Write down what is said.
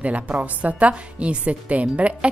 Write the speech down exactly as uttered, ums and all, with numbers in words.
Della prostata in settembre è.